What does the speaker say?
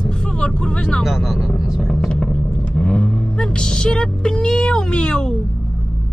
Por favor, curvas não. Não, não, não, está-se bem, está-se bem. Mano, que cheiro a pneu, meu!